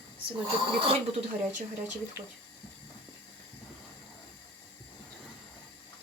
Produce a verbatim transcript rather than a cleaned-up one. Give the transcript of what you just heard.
Синочок, відходь, бо тут гаряче, гаряче, відходь.